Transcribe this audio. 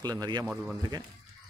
நிறைய மாடல் வந்திருக்கேன்.